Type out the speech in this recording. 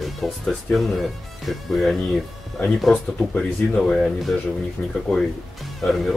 толстостенные, как бы они просто тупо резиновые, они даже у них никакой армировки.